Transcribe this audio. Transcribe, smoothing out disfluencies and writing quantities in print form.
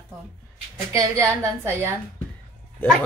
Es que él ya anda ensayando.